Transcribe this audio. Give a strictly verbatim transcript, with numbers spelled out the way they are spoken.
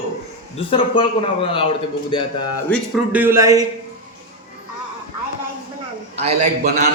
दुसरं फळ कोणाकोणाला आवडते बघू द्या आता. Which fruit do you like? I like banana. I like banana.